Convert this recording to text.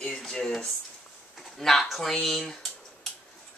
Is just not clean.